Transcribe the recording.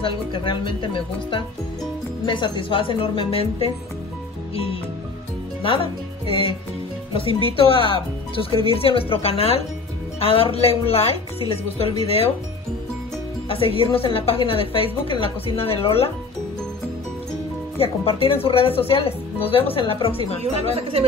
Algo que realmente me gusta, me satisface enormemente y nada, los invito a suscribirse a nuestro canal, a darle un like si les gustó el video, a seguirnos en la página de Facebook, en La Cocina de Lola, y a compartir en sus redes sociales. Nos vemos en la próxima. Y una cosa que se me